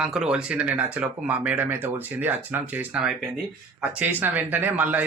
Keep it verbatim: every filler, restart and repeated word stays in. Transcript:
కంకులు ఒలిసింది నేను వచ్చేలోపు మా మేడం అయితే ఒలిసింది. వచ్చినాం, చేసినాం, అయిపోయింది. అది చేసిన వెంటనే మళ్ళీ.